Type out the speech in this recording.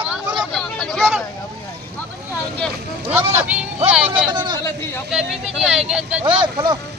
अब नहीं आएंगे, अब कभी भी नहीं आएंगे, कभी भी नहीं आएंगे अंकल जी।